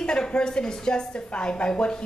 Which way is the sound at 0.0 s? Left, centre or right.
Left.